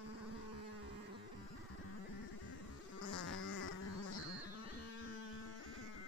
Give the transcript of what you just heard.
(no speech)